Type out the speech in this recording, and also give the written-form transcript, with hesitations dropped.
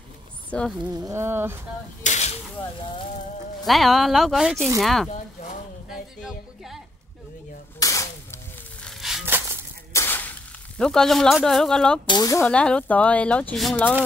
Số hẳn. Lấy ở lâu có cái gì nhỉ? Lúc có trong lâu đôi, lúc có lâu bù rồi là lúc tối lâu chỉ trong lâu.